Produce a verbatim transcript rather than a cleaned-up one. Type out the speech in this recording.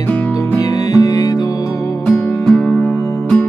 Siento miedo.